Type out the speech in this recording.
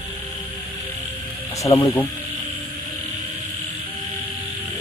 Assalamualaikum.